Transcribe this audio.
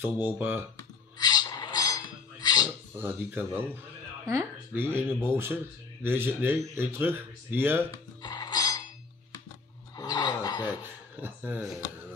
Stop opa. Nou, die kan wel. Hm? Die ene bovenste. Deze, nee, even terug. Die ja. Ah, kijk.